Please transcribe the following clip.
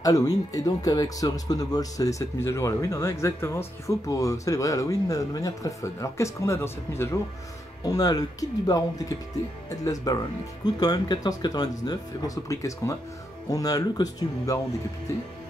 Halloween, et donc avec ce Respawnables et cette mise à jour Halloween, on a exactement ce qu'il faut pour célébrer Halloween de manière très fun. Alors qu'est-ce qu'on a dans cette mise à jour? On a le kit du baron décapité, Headless Baron, qui coûte quand même 14,99 €, et pour ce prix, qu'est-ce qu'on a? On a le costume du baron décapité,